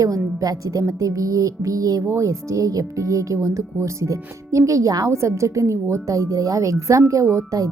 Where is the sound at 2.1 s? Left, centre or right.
Right.